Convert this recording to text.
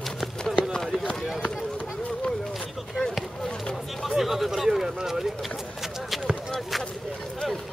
Yo armando la valija, quedaba perdido. Es más el partido que armar la valija.